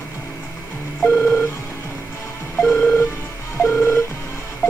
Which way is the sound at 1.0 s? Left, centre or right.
Left.